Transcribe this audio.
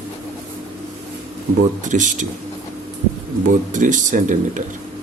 32টি, 32 centimetre.